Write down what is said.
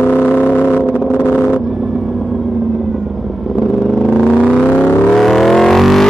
(no speech)